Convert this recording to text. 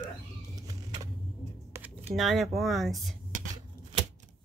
Nine of Wands.